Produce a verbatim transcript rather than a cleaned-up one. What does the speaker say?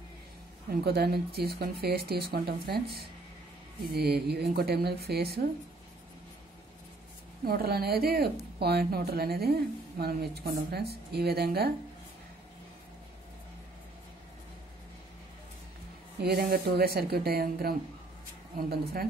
ఇంకో దాని నుంచి తీసుకొని ఫేస్ తీసుకుంటాం ఫ్రెండ్స్. ఇది ఇంకో terminal face, neutral అనేది పాయింట్ న్యూట్రల్ అనేది మనం ఇచ్చుకుంటాం ఫ్రెండ్స్. ఈ విధంగా ఈ విధంగా two way circuit diagram ఉంటుంది ఫ్రెండ్స్.